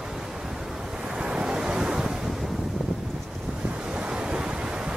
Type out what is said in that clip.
(no speech)